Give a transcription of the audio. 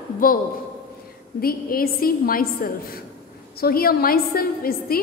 Verb. The AC myself. So here myself is the